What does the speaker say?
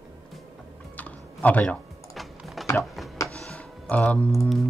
Aber ja. Ja.